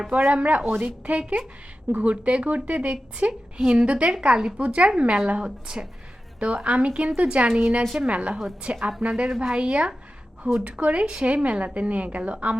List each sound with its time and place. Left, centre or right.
0.1 s a woman's voice: right